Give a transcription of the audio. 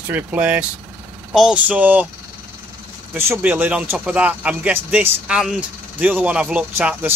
To replace. Also, there should be a lid on top of that. I'm guessing this and the other one I've looked at, the